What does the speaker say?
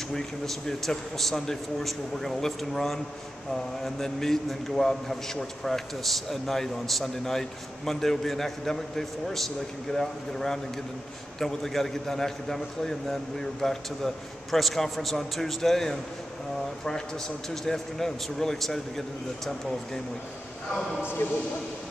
Week, and this will be a typical Sunday for us where we're going to lift and run and then meet and then go out and have a shorts practice at night on Sunday night. Monday will be an academic day for us so they can get out and get around and get done what they got to get done academically, and then we are back to the press conference on Tuesday and practice on Tuesday afternoon. So really excited to get into the tempo of game week. Skip, what